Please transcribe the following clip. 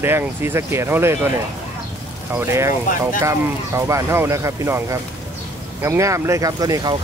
แดงศรีสะเกษเฮาเลยตัวนี้ ข้าวแดง ข้าวก่ำ ข้าวบ้านเฮานะครับ พี่น้องครับ งามๆ เลยครับ ตัวนี้ข้าว